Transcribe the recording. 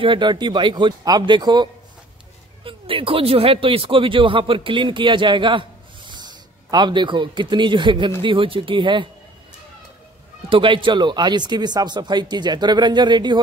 जो है dirty bike हो, आप देखो देखो जो है तो इसको भी जो वहां पर क्लीन किया जाएगा। आप देखो कितनी जो है गंदी हो चुकी है। तो गाइस चलो आज इसकी भी साफ सफाई की जाए। तो रविरंजन रेडी हो।